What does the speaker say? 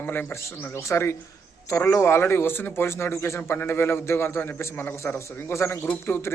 నమ్మలేని పరిస్థితి ఉన్నది. ఒకసారి త్వరలో ఆల్రెడీ వస్తుంది పోలీస్ నోటిఫికేషన్ 12,000 ఉద్యోగాలతో అని చెప్పేసి మళ్ళీ ఒకసారి వస్తుంది. ఇంకోసారి గ్రూప్ 2, 3.